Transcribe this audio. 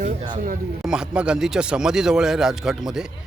महात्मा गांधीच्या समाधीजवळ आहे राजघाटमध्ये.